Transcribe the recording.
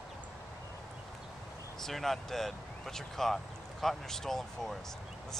So you're not dead, but you're caught. Caught in your stolen forest. This